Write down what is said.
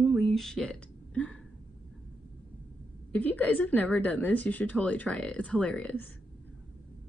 Holy shit. If you guys have never done this, you should totally try it. It's hilarious.